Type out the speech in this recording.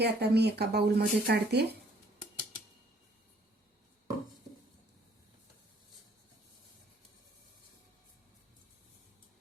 आता मी एका बाउलमध्ये काढते.